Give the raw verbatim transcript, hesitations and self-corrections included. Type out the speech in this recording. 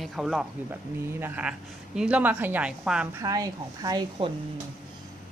ให้เขาหลอกอยู่แบบนี้นะคะนี้เรามาขยายความไพ่ของไพ่คน